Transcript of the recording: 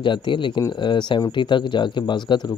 जाती है, लेकिन 70 तक जाके बाज़ रुक।